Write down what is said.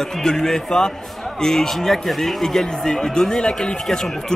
Coupe de l'UEFA et Gignac qui avait égalisé et donné la qualification pour